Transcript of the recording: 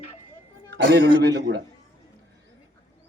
అదే 2000 కూడా.